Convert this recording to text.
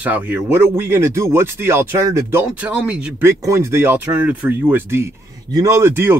Out here. What are we going to do? What's the alternative? Don't tell me Bitcoin's the alternative for USD. You know the deal.